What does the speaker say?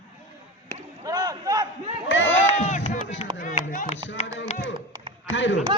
অসাধারণ একটি শট এবং ফোর। খায়রুল।